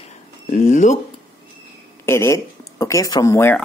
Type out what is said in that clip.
Look at it, okay, from where